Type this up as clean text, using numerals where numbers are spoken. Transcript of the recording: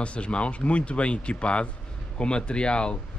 Nossas mãos, muito bem equipado, com material.